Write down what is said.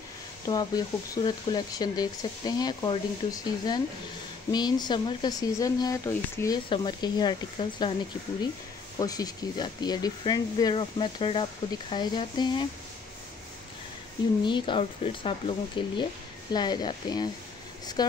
तो आप ये खूबसूरत कलेक्शन देख सकते हैं। According to season, main summer का सीज़न है तो इसलिए समर के ही आर्टिकल्स लाने की पूरी कोशिश की जाती है। Different where of method आपको दिखाए जाते हैं, यूनिक आउटफिट्स आप लोगों के लिए लाए जाते हैं। स्कर्ट।